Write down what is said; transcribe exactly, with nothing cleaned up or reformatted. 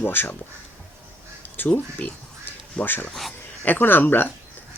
বসাবো, two B বসালাম। এখন আমরা।